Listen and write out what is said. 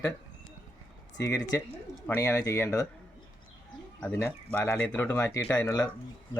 സ്വീകരിച്ച് പണിയാണ് ചെയ്യേണ്ടത്. അതിന് ബാലാലയത്തിലോട്ട് മാറ്റിയിട്ട് അതിനുള്ള.